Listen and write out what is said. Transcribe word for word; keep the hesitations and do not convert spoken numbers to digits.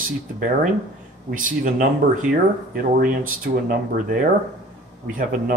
Seat the bearing. We see the number here. It orients to a number there. We have a number.